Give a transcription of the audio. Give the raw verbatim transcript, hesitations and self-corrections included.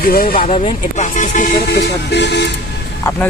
যেভাবে বাঁধাবেন, এরপর আস্তে আস্তে করে প্রেশার দেবেন আপনার।